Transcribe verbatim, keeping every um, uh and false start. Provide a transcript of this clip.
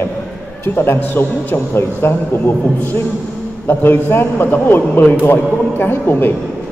Chúng ta đang sống trong thời gian của mùa phục sinh, là thời gian mà giáo hội mời gọi con cái của mình.